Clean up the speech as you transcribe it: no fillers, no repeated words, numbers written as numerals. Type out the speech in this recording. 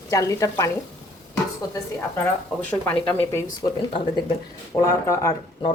4 litre পানি use করতেছি। আপনারা অবশ্যই পানিটা মেপে ইউজ করবেন, তাহলে দেখবেন পোলাওটা আর নরম।